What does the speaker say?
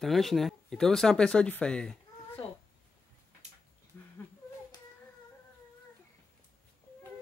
Né? Então você é uma pessoa de fé. Sou.